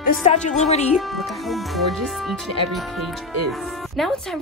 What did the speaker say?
The Statue of Liberty. Look at how gorgeous each and every page is. Now it's time